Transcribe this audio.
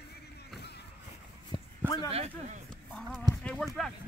Win that, Mason. Hey, work back.